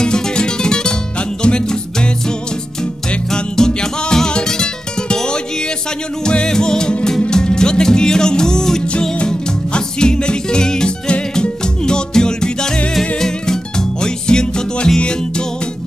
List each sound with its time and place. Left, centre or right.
0.0 s music: centre
3.3 s music: centre
9.1 s music: left